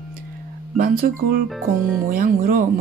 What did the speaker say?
반숙을 공 모양으로.